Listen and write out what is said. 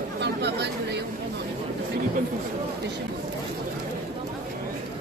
Parle pas mal de l'aéroport d'Orly, s'il te plaît. C'est chez moi.